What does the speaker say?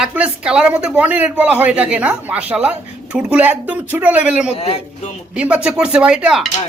ব্ল্যাকলেস কালারের মধ্যে বনি রেড বলা হয় এটাকে না? মাশাআল্লাহ, ঠোঁটগুলো একদম ছোট লেভেলের মধ্যে। একদম। ডিম বাচ্চা করছে ভাই এটা? হ্যাঁ।